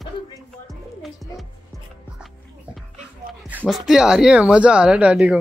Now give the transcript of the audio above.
मस्ती आ रही है, मजा आ रहा है डैडी को।